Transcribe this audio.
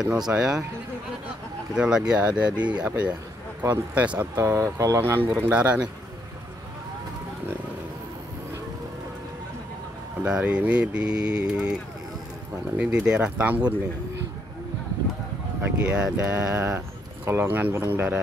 Channel saya, kita lagi ada di apa ya, kontes atau kolongan burung dara nih. Pada hari ini di mana nih, di daerah Tambun nih, lagi ada kolongan burung dara.